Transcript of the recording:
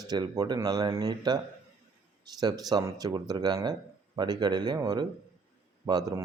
Steel போட்டு நல்லா நீட்டாக ஸ்டெப்ஸ் அமைச்சு கொடுத்துருக்காங்க. படிக்கடையிலையும் ஒரு பாத்ரூம்.